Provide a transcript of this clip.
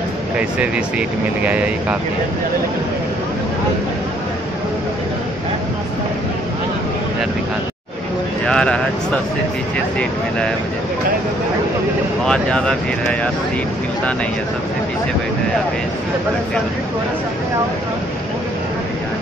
कैसे भी सीट मिल गया, यही काफ़ी है। इधर दिखा यार, आज सबसे पीछे सीट मिला है मुझे। बहुत ज़्यादा भीड़ है यार, सीट मिलता नहीं है, सबसे पीछे बैठे हैं यहाँ पे।